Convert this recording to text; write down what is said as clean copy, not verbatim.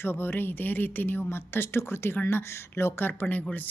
ಶೋಭಾ ಅವರೇ, ಇದೇ ರೀತಿ ನೀವು ಮತ್ತಷ್ಟು ಕೃತಿಗಳನ್ನ ಲೋಕಾರ್ಪಣೆಗೊಳಿಸಿ.